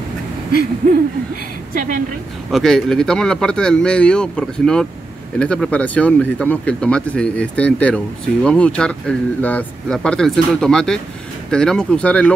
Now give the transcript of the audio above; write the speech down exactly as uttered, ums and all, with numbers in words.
Chef Henry. Ok, le quitamos la parte del medio porque si no, en esta preparación necesitamos que el tomate se esté entero. Si vamos a usar el, la, la parte del centro del tomate, tendríamos que usar el